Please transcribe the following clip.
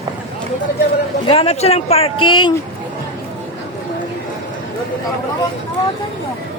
Ganap siya ng parking.